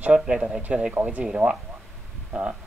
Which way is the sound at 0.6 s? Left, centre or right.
Right.